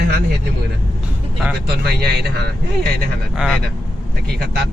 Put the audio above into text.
หันเห็นอยู่มือนะ เป็นต้นไม้ใหญ่นะฮะใหญ่ๆนะฮะนะนะตะกี้เขาตัด